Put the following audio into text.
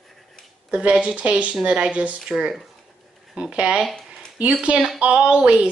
the vegetation that I just drew. Okay? You can always